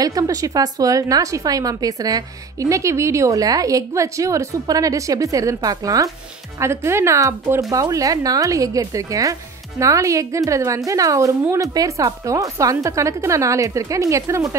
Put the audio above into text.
Welcome to Shifa's world. நான் ஷிஃபா இமாம் பேசுகிறேன். இன்றைக்கி வீடியோவில் எக் வச்சு ஒரு சூப்பரான டிஷ் எப்படி செய்கிறதுன்னு பார்க்கலாம். அதுக்கு நான் ஒரு பவுலில் 4 எக் எடுத்திருக்கேன். 4 எக்குன்றது வந்து நான் ஒரு 3 பேர் சாப்பிட்டோம். ஸோ அந்த கணக்குக்கு நான் 4 எடுத்திருக்கேன். நீங்கள் எத்தனை முட்டை